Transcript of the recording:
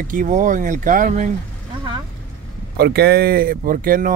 Aquí vos en el Carmen. Ajá. ¿Por qué no?